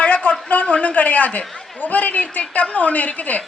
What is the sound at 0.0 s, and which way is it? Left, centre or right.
A man's voice, left.